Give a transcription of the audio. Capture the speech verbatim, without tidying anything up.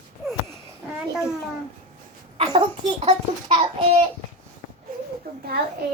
อ่าต้องมา เอากี่เอาถุงเท้าเอง ถุงเท้าเอง.